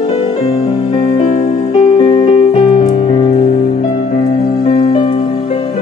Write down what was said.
(no speech)